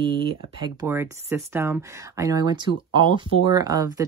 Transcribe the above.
The pegboard system. I know I went to all four of the